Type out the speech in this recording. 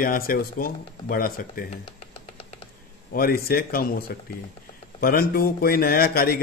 यहाँ से उसको बढ़ा सकते हैं और इससे कम हो सकती है। परंतु कोई नया कारीगर।